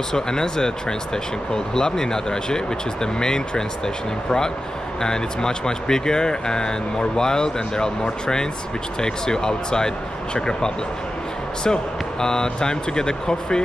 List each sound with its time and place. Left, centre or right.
0.1 s speech: left